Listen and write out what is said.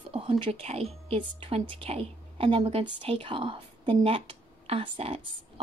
100k is 20k, and then we're going to take off the net assets.